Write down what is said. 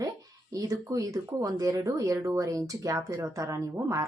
ಇದಕ್ಕೂ ಇದಕ್ಕೂ ಒಂದೆರಡು 2.5 ಇಂಚು ಗ್ಯಾಪ್ ಇರೋ ಥರ ನೀವು ಮಾರ್ಕ್.